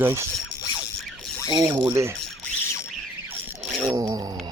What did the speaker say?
Guys. Oh, huli. Oh.